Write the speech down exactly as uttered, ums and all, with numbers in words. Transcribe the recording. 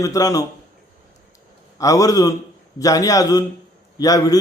मित्रांनो, आवर्जून ज्यांनी अजून या व्हिडिओ.